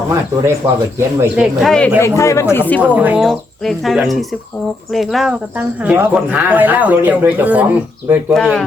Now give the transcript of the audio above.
มาตัวใดพอก็เขียนไว้ เลขไทย เลขไทยวันที่ 16 เลขไทยวันที่ 16 เลขลาวก็ตั้งหาก คิดค้นหาตัวเลขด้วยเจ้าของด้วยตัวเอง